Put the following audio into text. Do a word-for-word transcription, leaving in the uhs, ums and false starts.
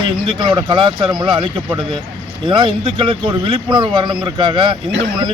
இந்துக்களோட கலாச்சாரமெல்லாம் அழிக்கப்படுது. இதனால் இந்துக்களுக்கு ஒரு விழிப்புணர்வு வரணுங்கிறதுக்காக இந்து முன்னணி.